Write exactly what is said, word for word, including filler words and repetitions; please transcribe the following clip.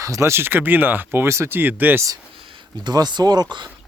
Значить, кабіна по висоті десь два сорок.